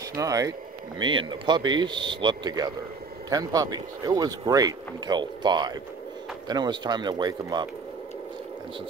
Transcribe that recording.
Last night, me and the puppies slept together. 10 puppies. It was great until 5. Then it was time to wake them up. And since